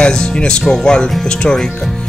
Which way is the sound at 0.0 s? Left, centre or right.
Centre.